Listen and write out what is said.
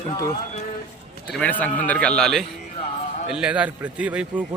ఉంటూ త్రివేణి సంగమం దగ్గరికి వెళ్ళాలి. వెళ్ళేదారి ప్రతి వైపు కూడా.